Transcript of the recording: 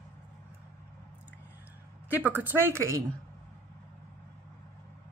Dip ik er twee keer in.